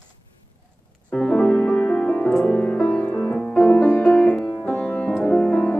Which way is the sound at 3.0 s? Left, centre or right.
Left.